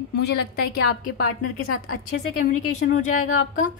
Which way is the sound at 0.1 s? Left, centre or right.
Left.